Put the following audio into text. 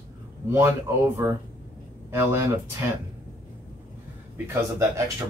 1 over ln of 10 because of that extra